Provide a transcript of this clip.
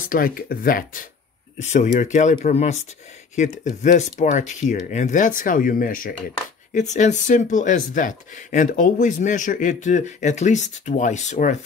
Like that. So your caliper must hit this part here, and that's how you measure it. It's as simple as that. And always measure it at least twice or